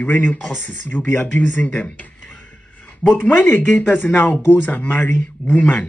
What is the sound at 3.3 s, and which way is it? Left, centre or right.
Speech, left.